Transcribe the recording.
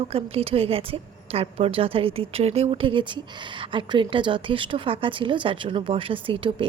Complete হয়ে গেছে। তারপর যথারীতি ট্রেনে উঠে গেছি। আর ট্রেনটা যথেষ্ট ফাঁকা ছিল, যার জন্য বসার সিটও পেয়ে।